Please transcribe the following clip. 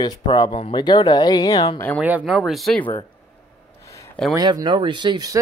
Problem. We go to AM and we have no receiver. And we have no receive signal.